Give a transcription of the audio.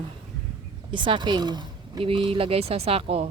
Isaking, ilagay sa sako.